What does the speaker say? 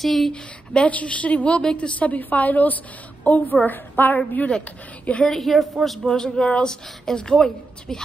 Manchester City will make the semifinals over Bayern Munich. You heard it here first, boys and girls. It's going to be.